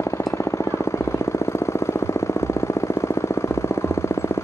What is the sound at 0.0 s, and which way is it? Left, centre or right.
Jackhammer, left.